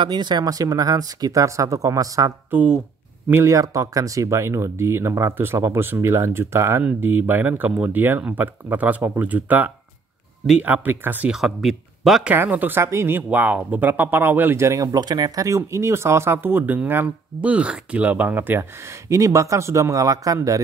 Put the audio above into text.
Saat ini saya masih menahan sekitar 1,1 miliar token Shiba Inu di 689 jutaan di Binance, kemudian 450 juta di aplikasi Hotbit. Bahkan untuk saat ini, wow, beberapa para whale di jaringan blockchain Ethereum ini salah satu dengan gila banget ya. Ini bahkan sudah mengalahkan dari